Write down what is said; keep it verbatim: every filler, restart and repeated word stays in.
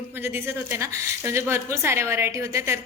म्हणजे दिसत होते ना, म्हणजे भरपूर साऱ्या व्हरायटी होत्या. तर.